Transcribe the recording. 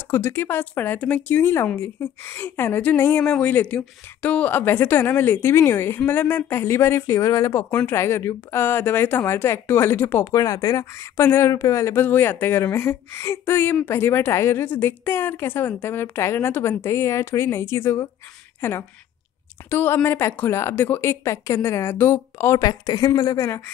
खुद के पास पड़ा है तो मैं क्यों ही लाऊंगी, है ना। जो नहीं है मैं वही लेती हूँ। तो अब वैसे तो है ना मैं लेती भी नहीं हुई, मतलब मैं पहली बार ये फ्लेवर वाला पॉपकॉर्न ट्राई कर रही हूँ। अदरवाइज तो हमारे तो एक्ट 2 वाले जो पॉपकॉर्न आते हैं ना 15 रुपये वाले, बस वही आते हैं घर में। तो ये मैं पहली बार ट्राई कर रही हूँ, तो देखते हैं यार कैसा बनता है। मतलब ट्राई करना तो बनता ही है यार थोड़ी नई चीज़ों को, है ना। तो अब मैंने पैक खोला, अब देखो एक पैक के अंदर है ना दो और पैक थे, मतलब है ना।